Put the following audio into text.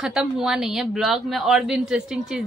ख़त्म हुआ नहीं है, ब्लॉग में और भी इंटरेस्टिंग चीज़।